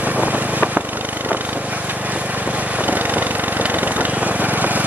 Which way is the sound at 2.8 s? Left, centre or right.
Right.